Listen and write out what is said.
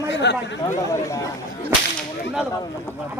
மாதிரி வருவாங்க. முன்னால வா.